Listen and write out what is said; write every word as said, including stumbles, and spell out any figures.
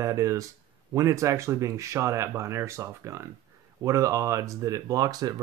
That is, when it's actually being shot at by an airsoft gun, what are the odds that it blocks it?